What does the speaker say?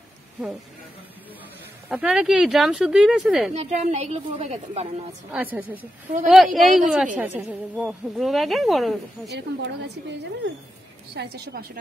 হুম। আপনারা কি এই ড্রাম শুদ্ধই বেচে দেন? না, ড্রাম না, এগুলো গ্রো ব্যাগে বানানো আছে। আচ্ছা আচ্ছা আচ্ছা, এই আচ্ছা আচ্ছা আচ্ছা, গ্রো ব্যাগে বড় এরকম বড় গাছে পেয়ে যাবেন 450-500 টাকা।